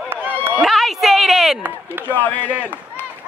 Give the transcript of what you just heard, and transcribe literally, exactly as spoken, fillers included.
Nice, Aiden! Good job, Aiden.